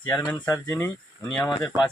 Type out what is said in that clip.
Chairman সাহেব যিনি, উনি আমাদের পাশে।